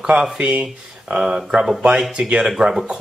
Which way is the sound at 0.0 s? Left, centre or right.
Centre.